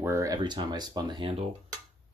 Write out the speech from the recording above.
Where every time I spun the handle,